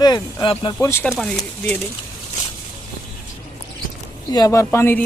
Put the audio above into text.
আপনার পরিষ্কার পানি দিয়ে দিই। আবার পানি।